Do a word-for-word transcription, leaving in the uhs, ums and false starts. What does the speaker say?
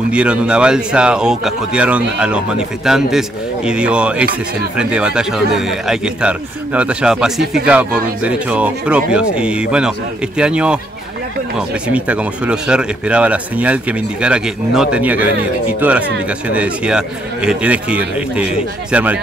Hundieron una balsa o cascotearon a los manifestantes y digo, ese es el frente de batalla donde hay que estar. Una batalla pacífica por derechos propios y bueno, este año, bueno, pesimista como suelo ser, esperaba la señal que me indicara que no tenía que venir y todas las indicaciones decía, eh, tenés que ir, este, se arma el